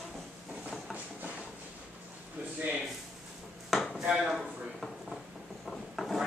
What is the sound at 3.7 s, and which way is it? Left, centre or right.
Dishes, centre.